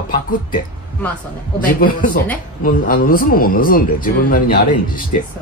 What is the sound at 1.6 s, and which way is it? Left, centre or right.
Speech, left.